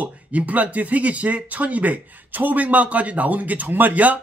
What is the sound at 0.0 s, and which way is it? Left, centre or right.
Speech, right.